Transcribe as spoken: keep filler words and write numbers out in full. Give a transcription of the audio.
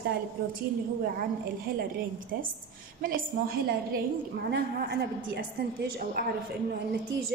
البروتين اللي هو عن ال Heller ring test. من اسمه Heller ring، معناها أنا بدي استنتج أو اعرف انه النتيجة.